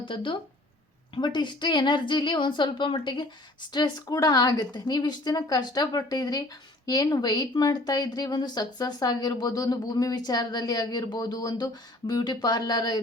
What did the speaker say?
But ಇಷ್ಟು ಎನರ್ಜಿಲಿ ಒಂದು ಸ್ವಲ್ಪ ಮಟ್ಟಿಗೆ ಸ್ಟ್ರೆಸ್ ಕೂಡ ಆಗುತ್ತೆ. ನೀವು ಇಷ್ಟು ದಿನ ಕಷ್ಟಪಟ್ಟಿದ್ರಿ, ಏನು ವೆಯ್ಟ್ ಮಾಡ್ತಾಯಿದ್ರಿ, ಒಂದು ಸಕ್ಸಸ್ ಆಗಿರ್ಬೋದು, ಒಂದು ಭೂಮಿ ವಿಚಾರದಲ್ಲಿ ಆಗಿರ್ಬೋದು, ಒಂದು ಬ್ಯೂಟಿ ಪಾರ್ಲರ್.